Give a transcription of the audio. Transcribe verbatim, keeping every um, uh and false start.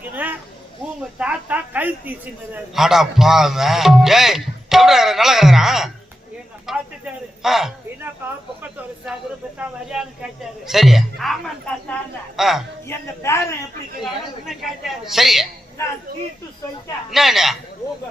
உங்க தாத்தா கழுத்து தீச்சுங்கிறாரு. அடா பாவமே. ஏய், எப்படி இருக்கிற? நல்லா இருக்கிறான். என்ன பார்த்துட்டாரு. ஆ. என்னப்பா புக்கத்தோட சாகர பத்தா வரியான்னு கேட்டாரு. சரி. ஆமாம் தாத்தான்னு. ஆ. எங்க பேரன் எப்படி இருக்கிறான்னு உன்னை கேட்டாரு. சரி. நான் தீர்த்து சொல்லிட்டேன். என்ன? உங்க.